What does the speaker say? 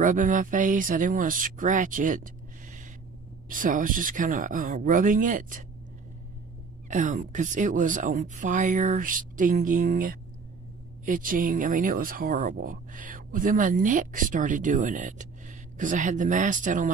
Rubbing my face. I didn't want to scratch it, so I was just kind of rubbing it because it was on fire, stinging, itching. I mean, it was horrible. Well, then my neck started doing it because I had the mask down on my